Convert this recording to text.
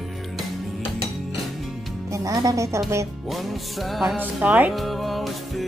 Then add a little bit cornstarch.